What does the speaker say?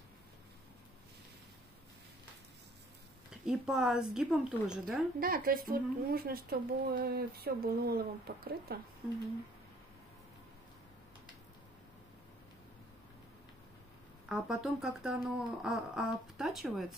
И по сгибам тоже, да? Да, то есть вот нужно, чтобы все было оловом покрыто. Угу. А потом как-то оно обтачивается?